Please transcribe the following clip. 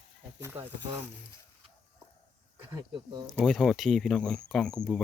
อยากกินก้อยกะปอม ก้อยกะปอม โอ้ย โทษทีพี่น้องเอ้ย กล้องกูบ่